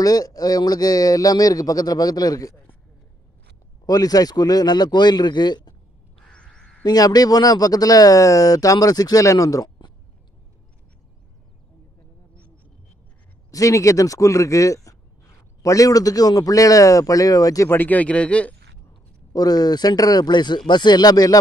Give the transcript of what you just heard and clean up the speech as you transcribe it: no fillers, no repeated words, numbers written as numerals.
உங்களுக்கு எல்லாமே இருக்குது, பக்கத்தில் பக்கத்தில் இருக்குது. ஹோலி சாய் ஸ்கூலு, நல்ல கோயில் இருக்குது. நீங்கள் அப்படியே போனால் பக்கத்தில் தாம்பரம் 6 வே லைன் வந்துடும். ஸ்ரீநிகேதன் ஸ்கூல் இருக்குது. பள்ளிக்கூடத்துக்கு உங்கள் பிள்ளைகளை பள்ளி வச்சு படிக்க வைக்கிறதுக்கு ஒரு centre place, bus எல்லா.